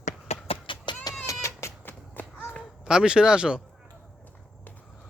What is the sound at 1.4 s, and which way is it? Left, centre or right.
Sheep, left.